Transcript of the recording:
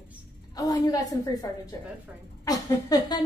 Oh, and you got some free furniture. Bed frame.